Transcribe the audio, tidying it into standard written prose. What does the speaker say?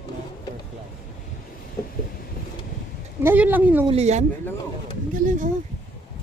Ngayon lang hinuli yan? Ngayon lang oh. Ang galing oh.